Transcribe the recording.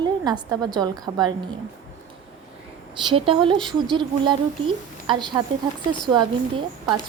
নাস্তা বা জলখাবার নিয়ে। সেটা হলো সুজির গুলা রুটি, আর সাথে থাকছে সোয়াবিন দিয়ে 5।